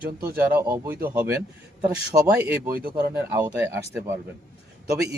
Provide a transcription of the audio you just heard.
পর্যন্ত যারা অবৈধ হবেন তারা সবাই এই বৈধকরণের আওতায় আসতে পারবেন। তবে